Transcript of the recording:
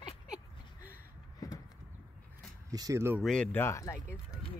You see a little red dot. Like it's like,